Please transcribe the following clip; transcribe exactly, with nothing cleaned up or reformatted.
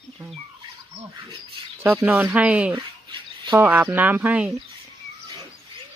ชอบนอนให้ พ่ออาบน้ำให้